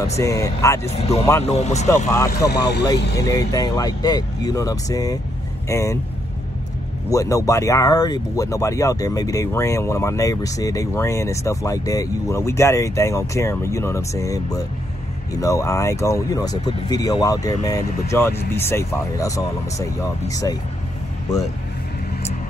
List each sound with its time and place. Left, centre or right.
0.2 s speech: centre
0.9 s speech: left
2.3 s speech: left
2.9 s speech: centre
7.1 s speech: centre